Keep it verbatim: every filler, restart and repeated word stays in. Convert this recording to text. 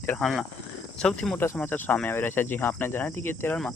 અત્યારે હાલના સૌથી મોટા સમાચાર સામે આવી રહ્યા છે. જી હા, આપને જણાવી દઈએ કે અત્યારે હાલમાં.